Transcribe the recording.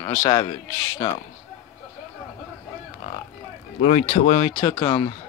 Savage, no. When we took.